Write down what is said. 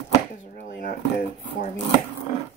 is really not good for me.